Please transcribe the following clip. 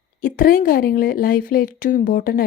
ഇത്രയും കാര്യങ്ങൾ ലൈഫിൽ ഏറ്റവും ഇമ്പോർട്ടന്റ്.